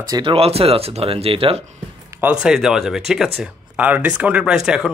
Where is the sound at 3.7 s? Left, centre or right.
Right; by 4.9 s centre.